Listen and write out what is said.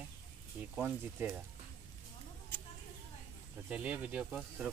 कि कौन जीतेगा। तो चलिए वीडियो को शुरू।